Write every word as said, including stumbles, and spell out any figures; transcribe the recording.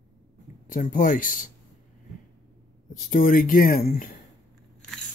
It's in place. Let's do it again.